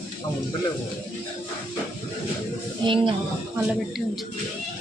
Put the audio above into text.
ఉంటలేవు. ఏం కాదు, అలా పెట్టి ఉంచు.